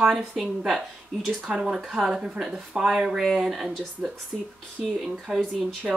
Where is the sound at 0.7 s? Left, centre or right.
Centre.